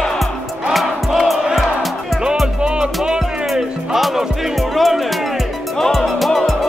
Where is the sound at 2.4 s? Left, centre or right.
Centre.